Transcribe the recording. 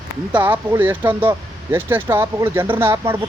ಇಂಥ ಆ್ಯಪ್ಗಳು ಎಷ್ಟೊಂದು ಎಷ್ಟೆಷ್ಟು ಆ್ಯಪ್ಗಳು ಜನರನ್ನ ಆ್ಯಪ್ ಮಾಡ್ಬಿಟ್ಟು.